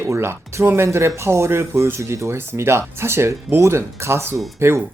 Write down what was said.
올라 트롯맨들의 파워를 보여주기도 했습니다. 사실 모든 가수, 배우,